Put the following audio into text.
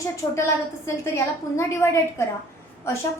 छोटं लागत असेल तर याला पुन्हा डिवायडेड करा. अशा.